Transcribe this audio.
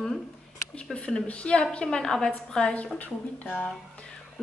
Ich befinde mich hier, habe hier meinen Arbeitsbereich und Tobi da.